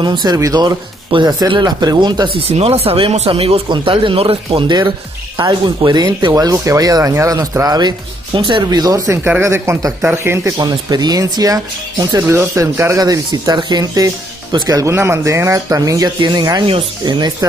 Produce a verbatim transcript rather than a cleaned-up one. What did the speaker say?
Un servidor, pues hacerle las preguntas, y si no las sabemos, amigos, con tal de no responder algo incoherente o algo que vaya a dañar a nuestra ave, un servidor se encarga de contactar gente con experiencia, un servidor se encarga de visitar gente pues que de alguna manera también ya tienen años en esta.